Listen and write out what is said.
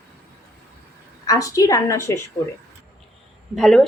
আসছি রান্না শেষ করে। ভালোবাসা।